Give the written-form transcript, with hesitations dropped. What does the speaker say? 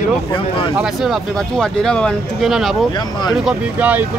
Abasibe baffe batuwadde era tugenda nabo, kuliko Big Eye.